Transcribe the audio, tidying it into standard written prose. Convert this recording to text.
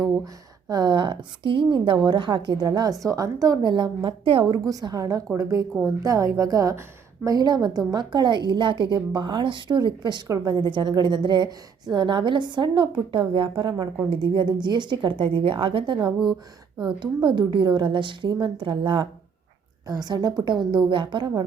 ಸ್ಕೀಮಿಂದ ಹೊರ ಹಾಕಿದ್ರಲ್ಲ, ಸೊ ಅಂಥವ್ರನ್ನೆಲ್ಲ ಮತ್ತೆ ಅವ್ರಿಗೂ ಸಹ ಹಣ ಕೊಡಬೇಕು ಅಂತ ಇವಾಗ ಮಹಿಳಾ ಮತ್ತು ಮಕ್ಕಳ ಇಲಾಖೆಗೆ ಭಾಳಷ್ಟು ರಿಕ್ವೆಸ್ಟ್ಗಳು ಬಂದಿದೆ ಜನಗಳಿಂದ. ಅಂದರೆ ನಾವೆಲ್ಲ ಸಣ್ಣ ಪುಟ್ಟ ವ್ಯಾಪಾರ ಮಾಡ್ಕೊಂಡಿದ್ದೀವಿ, ಅದನ್ನು GST ಕಟ್ತಾಯಿದ್ದೀವಿ. ಹಾಗಂತ ನಾವು ತುಂಬ ದುಡ್ಡಿರೋರಲ್ಲ, ಶ್ರೀಮಂತರಲ್ಲ, ಸಣ್ಣ ಪುಟ್ಟ ಒಂದು ವ್ಯಾಪಾರ.